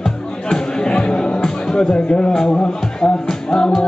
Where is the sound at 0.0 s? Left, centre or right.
Centre.